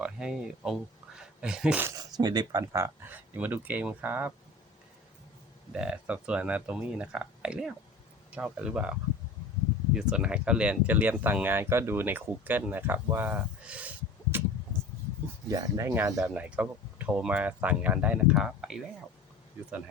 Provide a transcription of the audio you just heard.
ให้องค์ ไม่ได้ปันพระเดี๋ยวมาดูเกมครับ แต่สัดส่วนอนาโตมี่นะครับ ไปแล้ว เข้ากันหรือเปล่า อยู่ส่วนไหนก็เรียนจะเรียนสั่งงานก็ดูใน Google นะครับว่า อยากได้งานแบบไหนก็โทรมาสั่งงานได้นะครับ ไปแล้ว อยู่ส่วนไหน